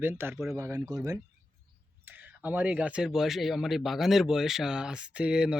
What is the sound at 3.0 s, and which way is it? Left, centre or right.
Speech, centre.